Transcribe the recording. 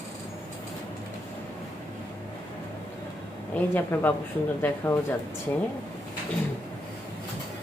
এই যে আপনার বাবু সুন্দর দেখাও যাচ্ছে।